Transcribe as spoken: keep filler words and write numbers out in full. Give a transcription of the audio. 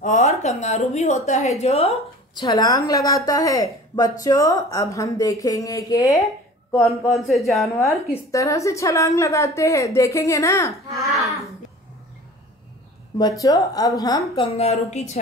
और कंगारू भी होता है जो छलांग लगाता है। बच्चों, अब हम देखेंगे कि कौन कौन से जानवर किस तरह से छलांग लगाते हैं, देखेंगे ना? हाँ। बच्चों, अब हम कंगारू की।